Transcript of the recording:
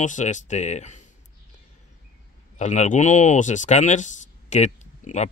En algunos escáneres que